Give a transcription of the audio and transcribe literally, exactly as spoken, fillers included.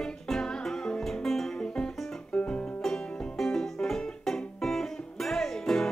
Down.